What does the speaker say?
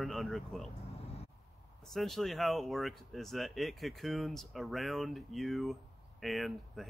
Underquilt. Essentially how it works is that it cocoons around you and the